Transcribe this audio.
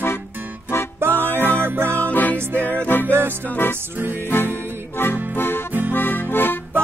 Buy our brownies, they're the best on the street.